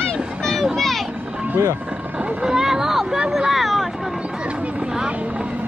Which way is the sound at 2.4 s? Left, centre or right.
Centre.